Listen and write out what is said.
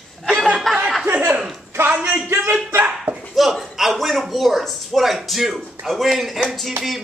Give it back to him! Kanye, give it back! Look, I win awards. It's what I do. I win MTV.